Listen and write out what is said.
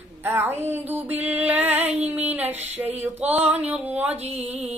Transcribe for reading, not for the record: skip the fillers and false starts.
أعوذ بالله من الشيطان الرجيم.